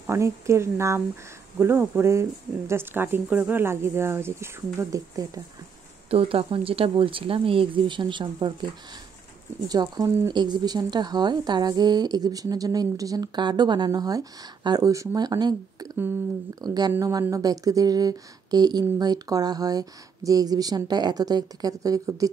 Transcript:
অনেকের নামগুলো ওপরে জাস্ট কাটিং করে করে লাগিয়ে দেওয়া হয়েছে। কি সুন্দর দেখতে এটা। তো তখন যেটা বলছিলাম এই এক্সিবিশন সম্পর্কে, যখন এক্সিবিশনটা হয় তার আগে এক্সিবিশনের জন্য ইনভিটেশন কার্ডও বানানো হয়, আর ওই সময় অনেক গণ্যমান্য ব্যক্তিদেরকে ইনভাইট করা হয় যে এক্সিবিশনটা এত তারিখ থেকে এত তারিখ অবধি।